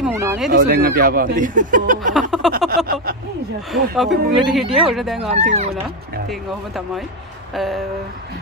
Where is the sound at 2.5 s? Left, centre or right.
Right.